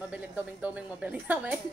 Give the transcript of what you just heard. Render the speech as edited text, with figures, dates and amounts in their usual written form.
Mabiling doming doming mabiling doming.